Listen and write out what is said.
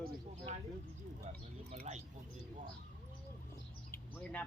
มาไล่คนดีกว่า เว้ยนะ